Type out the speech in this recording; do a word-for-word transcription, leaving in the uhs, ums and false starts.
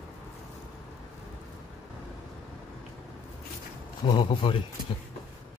와, 머리.